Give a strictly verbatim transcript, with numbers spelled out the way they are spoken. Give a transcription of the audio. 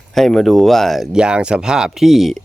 ให้มาดูว่ายางสภาพที่